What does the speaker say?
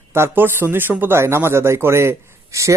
তারপর সুন্নি সম্প্রদায় নামাজ আদায় করে।